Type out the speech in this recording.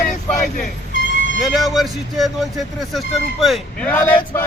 पाहिजे. गेल्या वर्षीचे 263 रुपये मिळालेच.